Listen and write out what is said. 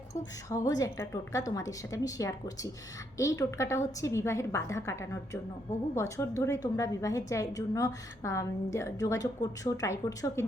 খুব সহজ একটা টোটকা তোমাদের সাথে আমি শেয়ার করছি। এই টোটকাটা হচ্ছে বিবাহের বাধা কাটানোর জন্য। বহু বছর ধরে তোমরা বিবাহের জন্য যোগাযোগ করছো, ট্রাই করছো, কিন্তু